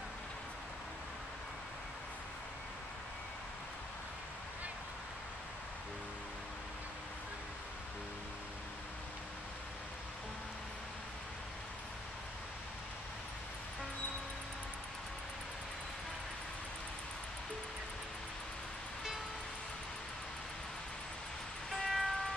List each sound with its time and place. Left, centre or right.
21.7 s vehicle: centre